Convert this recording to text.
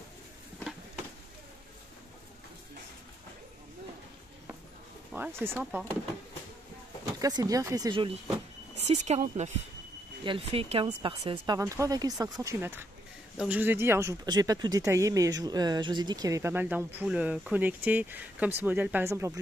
Ouais, c'est sympa. En tout cas, c'est bien fait, c'est joli. 6,49. Et elle fait 15 par 16 par 23,5 cm. Donc je vous ai dit, hein, je vais pas tout détailler, mais je vous ai dit qu'il y avait pas mal d'ampoules connectées, comme ce modèle par exemple en